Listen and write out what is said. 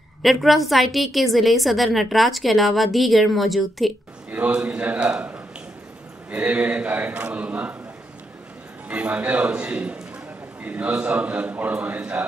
Red cross society के ज़िले सदर नटराज के अलावा दीगर मौजूद थे। ఈరోజు నిజంగా వేరే వేరే కార్యక్రమాలు ఉన్నా మీ మధ్యలో వచ్చి ఈ దినోత్సవం జరుపుకోవడం అనేది చాలా.